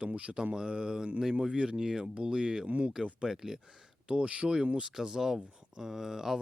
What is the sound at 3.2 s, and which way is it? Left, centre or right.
Speech, centre.